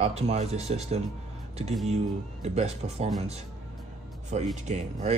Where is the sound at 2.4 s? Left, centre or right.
Centre.